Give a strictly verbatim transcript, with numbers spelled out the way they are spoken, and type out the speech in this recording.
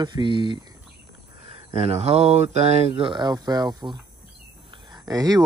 Feed and a whole thing of alfalfa. And he